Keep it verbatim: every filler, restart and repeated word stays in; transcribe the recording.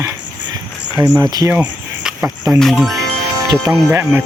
ใครมาเที่ยว ปัตตานี จะต้องแวะมา